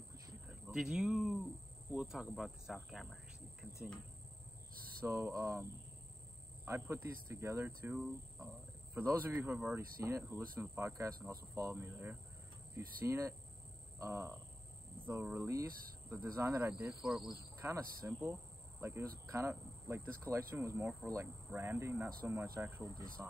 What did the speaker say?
Appreciate that, bro. Did you? We'll talk about this off camera, actually. Continue. So, I put these together too. For those of you who have already seen it, who listen to the podcast and also follow me there, if you've seen it, the release, the design that I did for it was kind of simple. Like, it was kind of like this collection was more for like branding, not so much actual design.